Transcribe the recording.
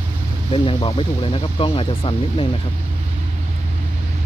เล่นยังบอกไม่ถูกเลยนะครับ กล้องอาจจะสั่นนิดนึงนะครับ